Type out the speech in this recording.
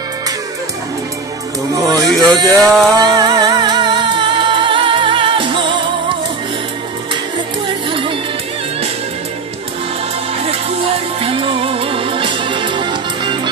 Como yo te amo. Recuérdalo, recuérdalo.